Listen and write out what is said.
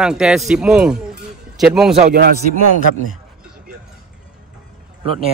ตั้งแต่ 10 โมง 7 โมงเช้าจนฮอด 10 โมงครับนี่ รถเนี่ย